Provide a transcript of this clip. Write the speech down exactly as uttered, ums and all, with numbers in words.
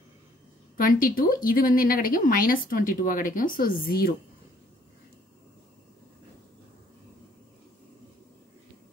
Twenty two. இது வந்து என்ன கிடைக்கும்? மைனஸ் டுவெண்ட்டி டூவாக கிடைக்கும். So zero.